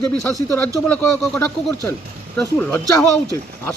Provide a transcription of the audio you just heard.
BJP শাসিত রাজ্য বলে কটাক্ষ করছেন, এটা শুধু লজ্জা হওয়া উচিত।